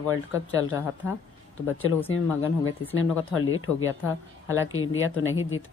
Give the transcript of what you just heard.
World cup चल रहा था तो बच्चे लोग उसी में मगन हो गए थे, इसलिए हम लोग का थोड़ा लेट हो गया था। हालांकि इंडिया तो नहीं जीत।